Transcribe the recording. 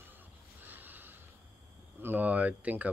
No, I think I